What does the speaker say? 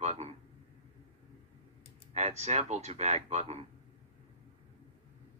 Button. Add sample to bag button.